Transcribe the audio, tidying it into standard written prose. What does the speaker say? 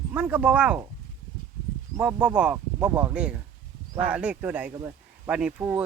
มันก็บ่เว้า บ่บอกเลขว่าเลขตัวใดก็บ่บัดนี้ผู้